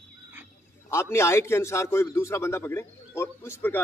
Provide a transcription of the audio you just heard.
अपनी हाइट के अनुसार कोई दूसरा बंदा पकड़े और उस प्रकार।